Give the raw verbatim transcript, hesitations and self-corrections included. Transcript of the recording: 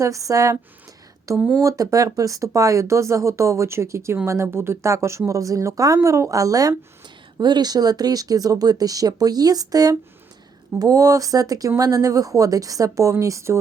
Це все. Тому тепер приступаю до заготовочок, які в мене будуть також в морозильну камеру, але вирішила трішки зробити ще поїсти, бо все-таки в мене не виходить все повністю.